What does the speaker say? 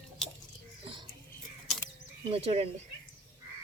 ఇంకో చూడండి.